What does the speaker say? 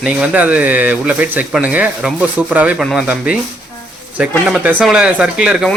நீங்கள் வந்து அது உள்ளே போயிட்டு செக் பண்ணுங்கள். ரொம்ப சூப்பராகவே பண்ணுவான் தம்பி. செக் பண்ணி நம்ம தெசமலை சர்க்கிளில் இருக்கவங்க.